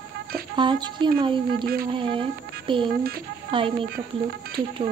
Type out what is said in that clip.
तो आज की हमारी वीडियो है pink eye makeup look tutorial.